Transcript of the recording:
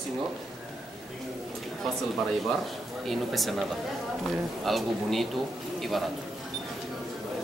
Señor, fácil para llevar y no pesa nada. Algo bonito y barato.